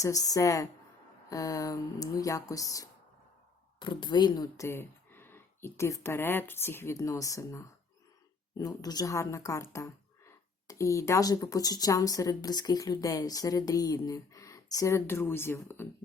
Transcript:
Це все ну, якось продвинути, йти вперед в цих відносинах. Ну, дуже гарна карта. І навіть по почуттям серед близьких людей, серед рідних, серед друзів.